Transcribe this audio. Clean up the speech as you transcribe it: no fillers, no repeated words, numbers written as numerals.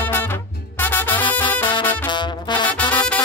(no speech)